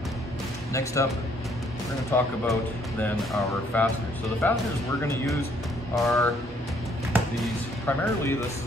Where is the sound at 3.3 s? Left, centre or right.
Centre.